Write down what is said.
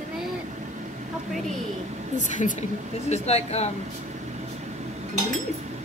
Isn't it? How pretty. This is like